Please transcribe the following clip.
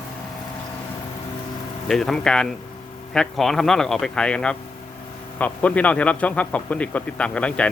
เดี๋ยวจะทำการแพ็คของทำนอกหลักออกไปขายกันครับ ขอบคุณพี่น้องที่รับชมครับ ขอบคุณที่กดติดตามกำลังใจ